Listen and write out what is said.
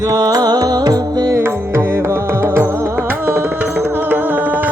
देवा.